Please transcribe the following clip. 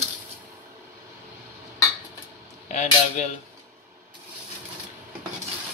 And I will